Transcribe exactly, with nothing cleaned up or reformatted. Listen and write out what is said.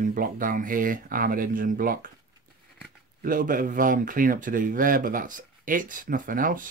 Block down here, armoured engine block. A little bit of um, cleanup to do there, but that's it, nothing else.